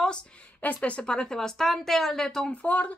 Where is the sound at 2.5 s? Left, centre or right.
Left.